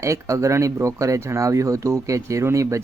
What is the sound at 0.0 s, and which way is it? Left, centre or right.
Speech, right.